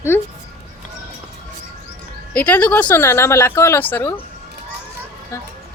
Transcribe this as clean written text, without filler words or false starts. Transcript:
ఇటు ఎందుకు వస్తున్నా? మళ్ళీ అక్క వాళ్ళు వస్తారు.